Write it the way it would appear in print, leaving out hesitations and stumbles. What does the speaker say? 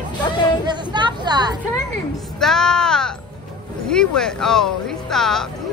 Okay. There's a stop sign. Turn. Stop. He went, oh, he stopped. He